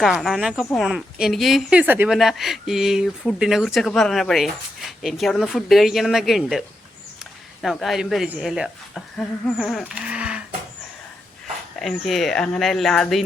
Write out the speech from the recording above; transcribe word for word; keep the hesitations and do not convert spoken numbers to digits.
കാണാനൊക്കെ പോകണം. എനിക്ക് സത്യം പറഞ്ഞാൽ ഈ ഫുഡിനെ കുറിച്ചൊക്കെ പറഞ്ഞപ്പോഴേ എനിക്ക് അവിടെ നിന്ന് ഫുഡ് കഴിക്കണം എന്നൊക്കെ ഉണ്ട്. നമുക്കാരും പരിചയമില്ല. എനിക്ക് അങ്ങനെ അല്ലാതെ.